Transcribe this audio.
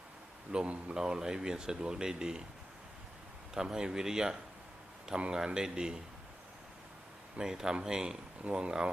ลมเราไหลเวียนสะดวกได้ดี ทำให้วิริยะ ทำงานได้ดี ไม่ทำให้ง่วงเหงา